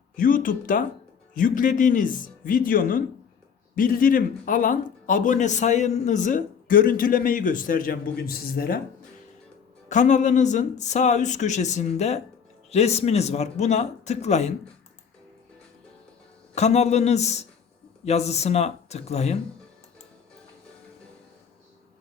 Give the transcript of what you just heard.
YouTube'da yüklediğiniz videonun bildirim alan abone sayınızı görüntülemeyi göstereceğim bugün sizlere. Kanalınızın sağ üst köşesinde resminiz var. Buna tıklayın. Kanalınız yazısına tıklayın.